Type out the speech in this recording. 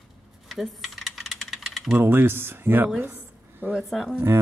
This a little loose. Yep. A little loose. What's that one?